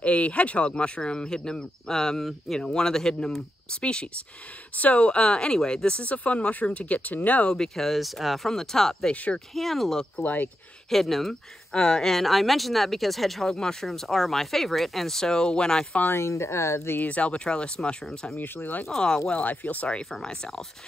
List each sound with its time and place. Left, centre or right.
0.0 s speech: left
7.4 s speech: centre
9.1 s speech: left
9.5 s speech: centre
10.2 s speech: left
10.9 s speech: centre
16.1 s speech: left
17.0 s speech: left
18.3 s speech: left
18.9 s speech: centre
19.4 s speech: left
20.1 s speech: centre